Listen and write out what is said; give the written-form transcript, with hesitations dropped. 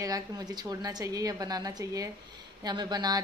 कि मुझे छोड़ना चाहिए या बनाना चाहिए या मैं बना।